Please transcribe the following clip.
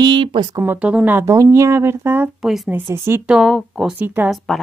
Y pues como toda una doña, ¿verdad? Pues necesito cositas para